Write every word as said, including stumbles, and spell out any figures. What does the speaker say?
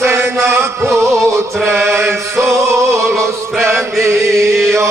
Se na put Resulu spremio.